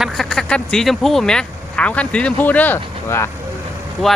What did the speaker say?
คันสีชมพูแหมถามคันสีชมพูเด้อว่า